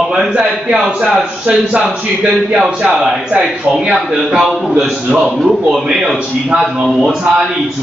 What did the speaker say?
我们在掉下升上去跟掉下来，在同样的高度的时候，如果没有其他什么摩擦力。